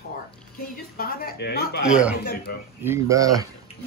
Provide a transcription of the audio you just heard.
Tarp. Can you just buy that? Yeah, you buy it at Home Depot. You can buy.